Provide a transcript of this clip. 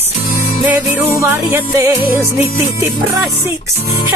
Me Viru varjetees nii tihti prassiks.